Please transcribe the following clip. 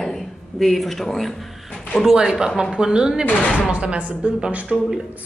Det är första gången. Och då är det bara att man på en ny nivå liksom måste ha med sig bilbarnstol,